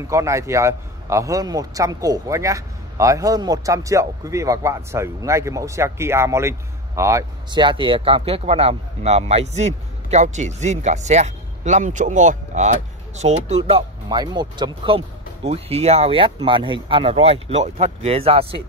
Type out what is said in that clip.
Con này thì hơn 100 cổ các bác nhá. Đấy, hơn 100 triệu quý vị và các bạn sở hữu ngay cái mẫu xe Kia Morning. Đấy, xe thì cam kết các bác là máy zin, keo chỉ zin cả xe, 5 chỗ ngồi. Đấy, số tự động, máy 1.0, túi khí ABS, màn hình Android, nội thất ghế da xịn.